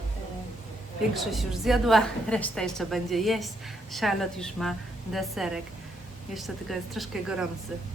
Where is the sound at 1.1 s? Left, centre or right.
Centre.